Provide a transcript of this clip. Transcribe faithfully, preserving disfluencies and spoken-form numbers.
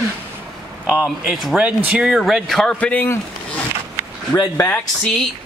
Um, it's red interior, red carpeting, red back seat.